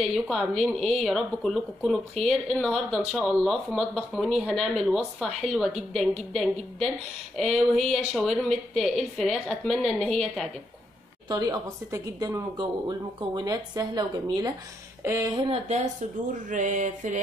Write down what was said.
ازيكم عاملين إيه؟ يا رب كلكم تكونوا بخير. النهارده ان شاء الله في مطبخ مني هنعمل وصفه حلوة جدا جدا جدا، وهي شاورمه الفراخ. أتمنى ان هي تعجبكم. طريقه بسيطة جدا والمكونات سهلة وجميلة. هنا ده صدور فراخ.